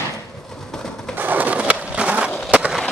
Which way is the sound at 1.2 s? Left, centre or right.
Right.